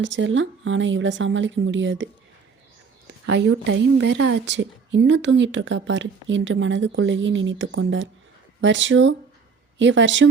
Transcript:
சமாளிச்சிடலாம், ஆனால் இவளை சமாளிக்க முடியாது. ஐயோ டைம் வேற ஆச்சு, இன்னும் தூங்கிட்டு இருக்கா பாரு என்று மனதுக்குள்ளேயே நினைத்து கொண்டார். வர்ஷு, ஏ வர்ஷு.